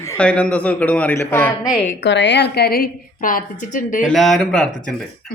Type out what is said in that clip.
അതിനെന്താ സൂക്കേട് മാറിയില്ല? കാരണേ കൊറേ ആൾക്കാര് പ്രാർത്ഥിച്ചിട്ടുണ്ട്. എല്ലാരും പ്രാർത്ഥിച്ചിട്ടുണ്ട്.